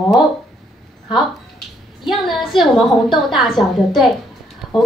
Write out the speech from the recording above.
好，一样呢是我们红豆大小的，对。